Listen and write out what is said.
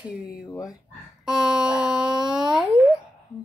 Q U Y. L.